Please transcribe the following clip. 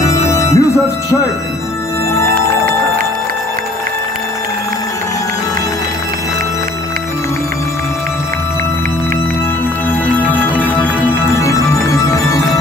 Józef Czech.